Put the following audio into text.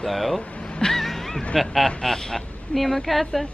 Style. Nemo Casa.